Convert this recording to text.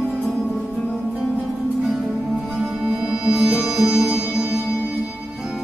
(no speech)